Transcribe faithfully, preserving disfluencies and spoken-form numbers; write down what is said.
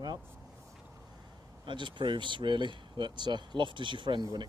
Well, that just proves really that uh, loft is your friend when it